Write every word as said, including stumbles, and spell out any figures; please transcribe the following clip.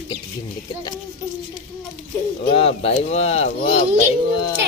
વાહ ભાઈ વાહ, વાહ ભાઈ વાહ.